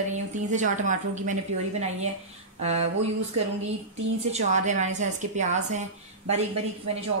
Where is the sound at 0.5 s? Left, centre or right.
Right.